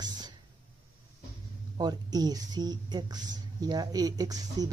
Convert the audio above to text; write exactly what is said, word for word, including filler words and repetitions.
और ए सी एक्स या ए एक्स सी।